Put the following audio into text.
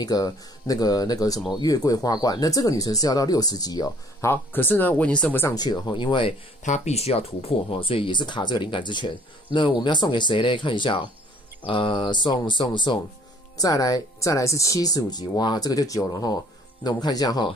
那个什么月桂花冠。那这个女神是要到60级哦。好，可是呢，我已经升不上去了哈，因为她必须要突破哈，所以也是卡这个灵感之泉。那我们要送给谁呢？看一下哦，送，再来是75级，哇，这个就久了哈。那我们看一下哈。